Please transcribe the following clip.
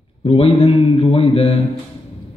رويدا رويدا.